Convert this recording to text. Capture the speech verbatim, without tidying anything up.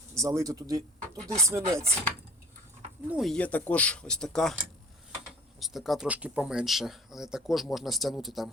Залити туди, туди свинець. Ну і є також ось така, ось така трошки поменше, але також можна стягнути там.